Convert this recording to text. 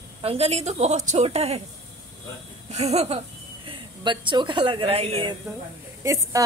Uncle ये तो बहुत छोटा है, बच्चों का लग रहा है ये तो। इस।